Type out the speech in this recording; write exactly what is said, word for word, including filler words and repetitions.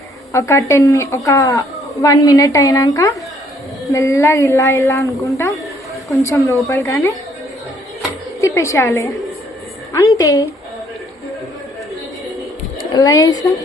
ఒక టెన్ మి ఒక one minute అయినాక మెల్లగా ఇలా ఇలా అనుకుంటా కొంచెం లోపలిగానే తిప్పేసేయాలి, అంతే. ఎలా చేసా.